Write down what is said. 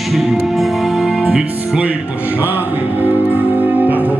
Людської пошани та.